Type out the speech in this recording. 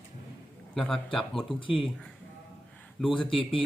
นะครับ จับหมดทุกที่ ดูสถิติปี